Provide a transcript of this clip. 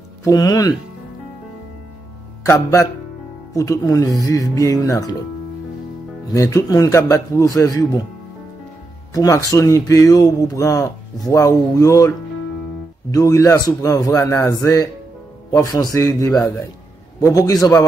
Pou moun k ap bat pou tout moun viv byen youn ak lòt. Men tout moun k ap bat pou yo fè vi bon. Pou Maxony peye w pou pran vwa Oryòl, Dorilas ou pran vwa Nazè, w ap fè yon seri de bagay. Bon, poukisa w pa.